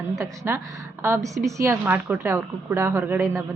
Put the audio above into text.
ಬಂದ ತಕ್ಷಣ ಬಿಸಿ ಬಿಸಿಯಾಗಿ ಮಾಡಿಕೊಟ್ರೆ ಅವ್ರಿಗೂ ಕೂಡ ಹೊರಗಡೆಯಿಂದ ಬಂದು.